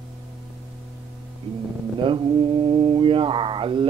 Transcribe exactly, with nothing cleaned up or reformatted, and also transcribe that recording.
إنه يعلم.